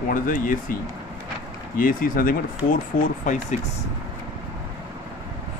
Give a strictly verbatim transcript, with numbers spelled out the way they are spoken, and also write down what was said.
What is the A C? A C is nothing but four four five six.